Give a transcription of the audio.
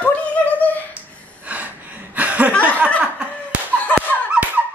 പൊടിയില്ലടത്.